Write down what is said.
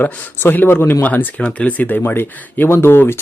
So ಇಲ್ಲಿವರೆಗೂ ನಿಮ್ಮ ಅನಿಸಿಕೆಗಳನ್ನು ತಿಳಿಸಿ ದಯಮಾಡಿ ಈ ಒಂದು.